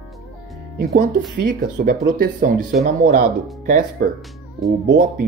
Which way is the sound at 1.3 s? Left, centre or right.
Right.